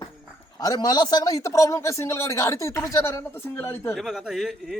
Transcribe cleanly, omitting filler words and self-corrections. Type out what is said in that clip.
अरे मला सांग ना, इथं प्रॉब्लेम काय? सिंगल गाडी, गाडी तर इथूनच येणार आहे ना, तर सिंगल आली तर. हे बघ, आता हे.